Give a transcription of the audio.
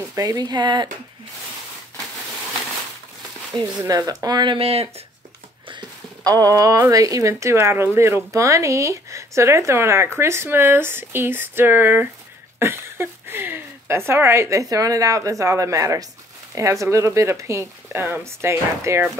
Baby hat. Here's another ornament. Oh, they even threw out a little bunny. So they're throwing out Christmas, Easter. That's all right. They're throwing it out. That's all that matters. It has a little bit of pink stain out there.